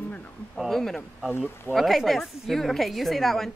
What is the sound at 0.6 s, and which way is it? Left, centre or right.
Speech, centre.